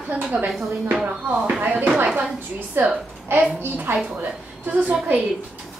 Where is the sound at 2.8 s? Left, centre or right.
Right.